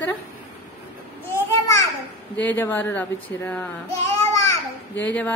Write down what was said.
జయ జవారు రాపిచ్చిరా? జయ జవారు.